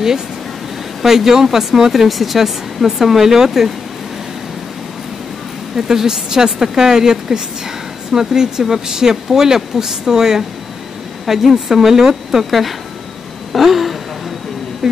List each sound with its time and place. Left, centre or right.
1.0 s speech: centre
1.9 s speech: centre
5.8 s a woman's voice: centre
12.3 s speech: centre
13.5 s a sound: centre